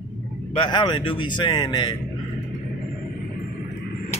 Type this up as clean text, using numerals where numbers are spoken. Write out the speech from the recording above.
But Alan do be saying that.